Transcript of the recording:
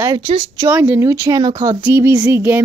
I've just joined a new channel called DBZ Game.